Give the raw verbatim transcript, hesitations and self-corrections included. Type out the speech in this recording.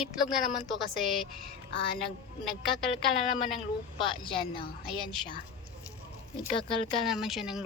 Itlog na naman to kasi uh, nag, nagkakalkal na naman ng lupa dyan. No? Ayan siya. Nagkakalkal naman siya ng